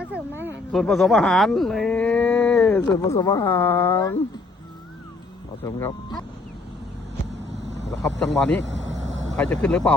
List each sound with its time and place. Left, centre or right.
0.1 s speech: centre
5.6 s speech: centre
8.2 s speech: centre
8.6 s speech: right
9.3 s speech: centre